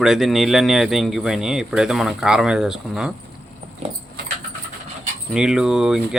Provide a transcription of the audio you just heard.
ఇప్పుడైతే నీళ్ళన్నీ అయితే ఇంకిపోయినాయి. ఇప్పుడైతే మనం కారం వేసేసుకుందాం. నీళ్ళు ఇంకే.